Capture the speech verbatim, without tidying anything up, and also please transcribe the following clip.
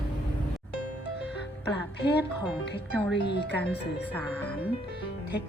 ประเภทของเทคโนโลยีการสื่อสาร เทค